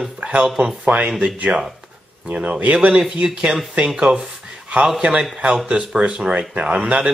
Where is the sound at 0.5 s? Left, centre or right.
Centre.